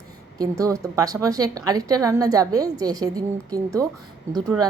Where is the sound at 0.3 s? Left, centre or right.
Centre.